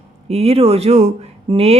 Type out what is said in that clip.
ఈరోజు.